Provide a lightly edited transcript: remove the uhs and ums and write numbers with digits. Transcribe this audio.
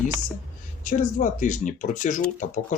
Місце. Через 2 тижні проціжу та покажу.